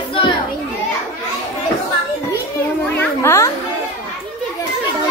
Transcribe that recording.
아?